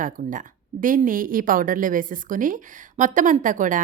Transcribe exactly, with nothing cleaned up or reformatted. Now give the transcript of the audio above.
కాకుండా దీన్ని ఈ పౌడర్లో వేసేసుకుని మొత్తం అంతా కూడా.